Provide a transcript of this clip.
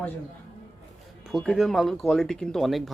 ফকিরের মালের কোয়ালিটি কিন্তু অনেক।